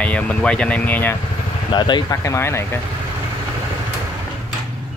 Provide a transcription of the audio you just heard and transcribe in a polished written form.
Mình quay cho anh em nghe nha. Đợi tí tắt cái máy này cái.